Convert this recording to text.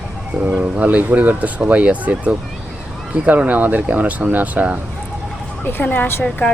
তো ভালোই, পরিবার তো সবাই আছে। তো কি কারণে আমাদের ক্যামেরার সামনে আসা? এখানে আসার কারণ।